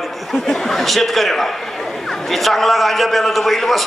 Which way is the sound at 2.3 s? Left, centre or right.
Centre.